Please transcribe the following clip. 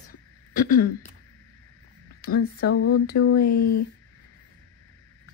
And so we'll do a